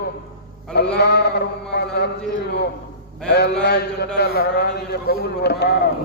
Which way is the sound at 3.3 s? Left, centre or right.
Left.